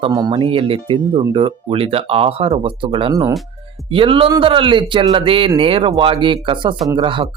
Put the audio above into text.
ತಮ್ಮ ಮನೆಯಲ್ಲಿ ತಿಂದುಂಡು ಉಳಿದ ಆಹಾರ ವಸ್ತುಗಳನ್ನು ಎಲ್ಲೊಂದರಲ್ಲಿ ಚೆಲ್ಲದೆ ನೇರವಾಗಿ ಕಸ ಸಂಗ್ರಹ.